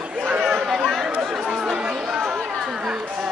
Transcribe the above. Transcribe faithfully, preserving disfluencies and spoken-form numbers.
Very much I will link to the.